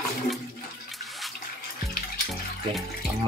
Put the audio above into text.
Okay.